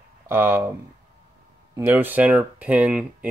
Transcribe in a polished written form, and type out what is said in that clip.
No center pin.